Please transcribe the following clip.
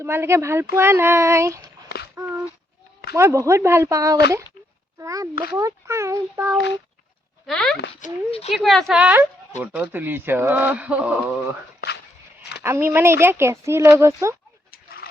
তোমালোকে ভাল পোৱা নাই? মই বহুত ভাল পাওঁ আকৌ দে। মই বহুত ভাল পাওঁ। কি কৈ আছা? ফটো তুলিছ। আমি মানে এতিয়া কেঁচি লৈ গৈছোঁ।